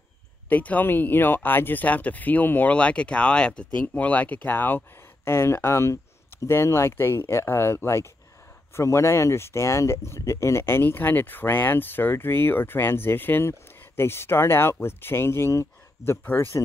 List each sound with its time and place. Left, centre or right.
0.5 s speech: centre